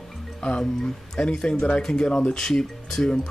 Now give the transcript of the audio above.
Anything that I can get on the cheap to improve.